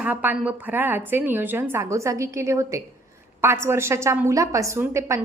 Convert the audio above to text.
चहापान व फराळाचे नियोजन जागोजागी केले होते. 5 वर्षाच्या मुलापासून ते